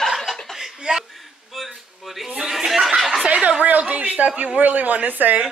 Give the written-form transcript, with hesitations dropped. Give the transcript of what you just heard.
Yeah. Booty, booty. Say the real deep stuff you really want to say.